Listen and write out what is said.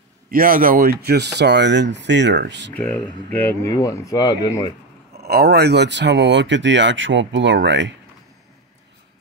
Yeah, that we just saw it in theaters. Dad and you went and saw it, didn't we? Alright, let's have a look at the actual Blu-ray.